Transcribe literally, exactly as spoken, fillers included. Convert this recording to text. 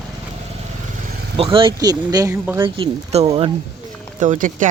บ่เคยกินเด้บ่เคยกินโตอันโตจัก.